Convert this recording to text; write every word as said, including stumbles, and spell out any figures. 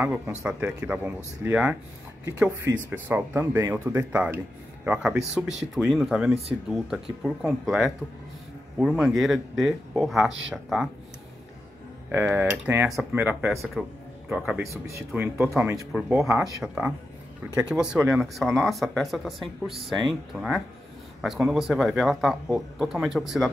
Eu constatei aqui da bomba auxiliar. O que que eu fiz, pessoal? Também, outro detalhe. Eu acabei substituindo, tá vendo esse duto aqui por completo, por mangueira de borracha, tá? É, tem essa primeira peça que eu, que eu acabei substituindo totalmente por borracha, tá? Porque aqui você olhando aqui, você fala, nossa, a peça tá cem por cento, né? Mas quando você vai ver, ela tá totalmente oxidada.